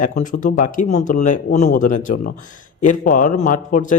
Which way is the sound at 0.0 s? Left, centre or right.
Left.